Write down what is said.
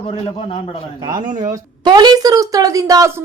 ಬರಲಿಲ್ಲಪ್ಪ, ನಾನು ಬಿಡಲ್ಲ ನಿನ್ಗೆ. ಕಾನೂನು ವ್ಯವಸ್ಥೆ. ಪೊಲೀಸರು ಸ್ಥಳದಿಂದ.